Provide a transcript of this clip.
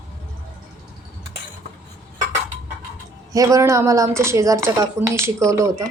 हे वरण आम्हाला आमच्या शेजारच्या काकूंनी शिकवलं होतं.